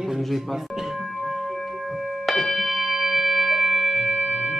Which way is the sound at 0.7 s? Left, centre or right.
Centre.